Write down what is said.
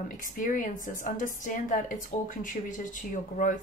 experiences. Understand that it's all contributed to your growth.